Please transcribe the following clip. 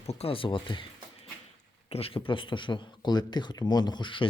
Показувати. Трошки просто, що коли тихо, то можна хоч щось.